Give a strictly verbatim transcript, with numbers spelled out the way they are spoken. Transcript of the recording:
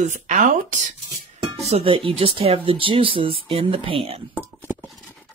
Out so that you just have the juices in the pan.